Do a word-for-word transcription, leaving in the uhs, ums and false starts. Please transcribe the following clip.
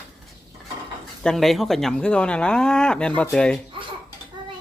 จังใดเฮาก็ยำคือเก่านั่นล่ะแม่นบ่เตย